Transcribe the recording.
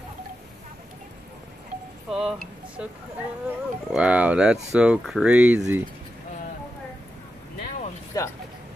Oh, it's so cool. Wow, that's so crazy. Now I'm stuck.